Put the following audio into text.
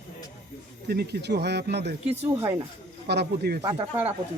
তিনি কিছু হয় আপনাদের? কিছু হয় না। পাড়া প্রতিবেশী? পাড়া প্রতিবেশী।